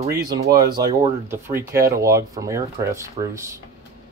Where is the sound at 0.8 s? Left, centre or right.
Centre.